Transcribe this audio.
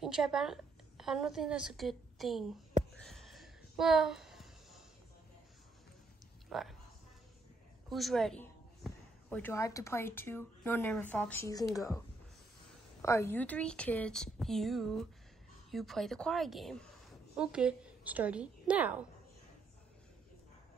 Springtrap, I don't think that's a good thing. Well, alright. Who's ready? Wait, do I have to play too? No, never, Foxy, you can go. Alright, you three kids, you play the quiet game. Okay, starting now.